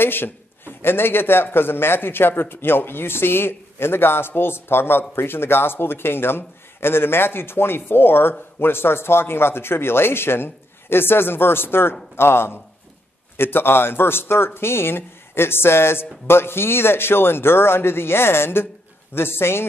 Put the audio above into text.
And they get that because in Matthew chapter, you see in the Gospels, talking about preaching the gospel of the kingdom. And then in Matthew 24, when it starts talking about the tribulation, it says in verse 13, it says, "But he that shall endure unto the end, the same